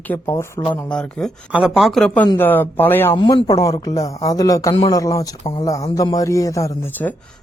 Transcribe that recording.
பவர்ஃபுல்லாக நல்லா இருக்கு. அதை பார்க்குறப்ப இந்த பழைய அம்மன் படம் இருக்குல்ல, அதில் கண்மலர்லாம் வச்சுருப்பாங்கல்ல, அந்த மாதிரியே தான் இருந்துச்சு.